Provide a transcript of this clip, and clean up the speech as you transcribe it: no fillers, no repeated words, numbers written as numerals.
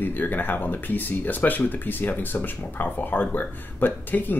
That you're going to have on the PC, especially with the PC having so much more powerful hardware. But taking